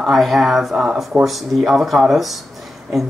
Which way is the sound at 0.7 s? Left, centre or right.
Centre.